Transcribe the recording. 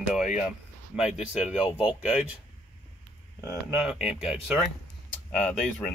And I made this out of the old volt gauge. No, amp gauge, sorry. These were in